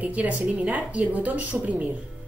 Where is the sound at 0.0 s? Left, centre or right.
Right.